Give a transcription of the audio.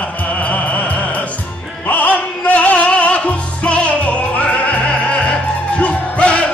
Manna tu sole più.